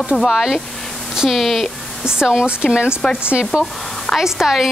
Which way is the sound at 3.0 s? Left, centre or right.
Centre.